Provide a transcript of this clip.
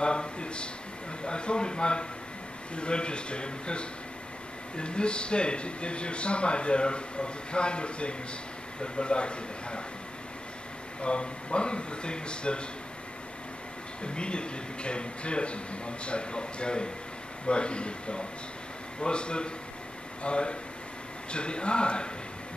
I thought it might be of interest to you because in this state it gives you some idea of the kind of things that were likely to happen. One of the things that immediately became clear to me once I got going working with dots was that to the eye,